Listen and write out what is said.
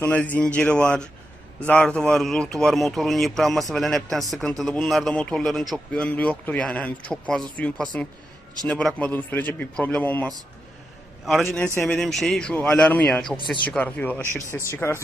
Sonra zinciri var, zartı var, zurtu var, motorun yıpranması falan hepten sıkıntılı. Bunlar da motorların çok bir ömrü yoktur yani. Hani çok fazla suyun pasın içinde bırakmadığın sürece bir problem olmaz. Aracın en sevmediğim şeyi şu alarmı ya. Çok ses çıkartıyor, aşırı ses çıkartıyor.